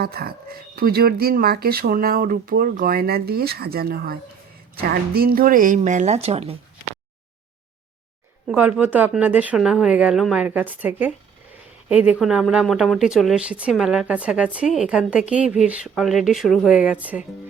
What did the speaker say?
7 হাত। পুজোর দিন মাকে সোনা ও রূপোর গয়না দিয়ে সাজানো হয়। 4 দিন ধরে এই মেলা চলে। গল্প তো আপনাদের শোনা হয়ে গেল মায়ের কাছ থেকে। এই দেখুন, আমরা মোটামুটি চলে এসেছি মেলার কাছাকাছি। এখান থেকেই ভিড় অলরেডি শুরু হয়ে গেছে।